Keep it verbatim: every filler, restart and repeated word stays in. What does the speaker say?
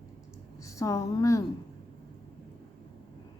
สองหนึ่ง